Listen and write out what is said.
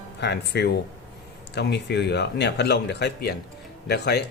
ผ่านฟิวส์ ต้องมีฟิวส์อยู่แล้ว เนี่ยพัดลมเดี๋ยวค่อยเปลี่ยน เดี๋ยวค่อย